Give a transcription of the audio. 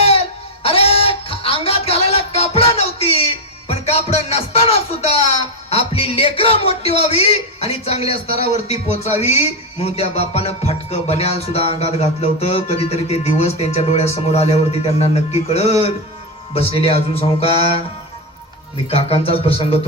अरे, अंगात घालायला कापडं नव्हती, पण कापड नसताना सुद्धा आपली लेकरं मोठी व्हावी आणि चांगल्या स्तरावरती पोचावी म्हणून त्या बापानं फाटकं बन्याल सुद्धा अंगात घातलं होतं. कधीतरी ते दिवस त्यांच्या डोळ्यासमोर आल्यावरती त्यांना नक्की कळल. बसलेले अजून सांगू का? मी काकांचाच प्रसंग.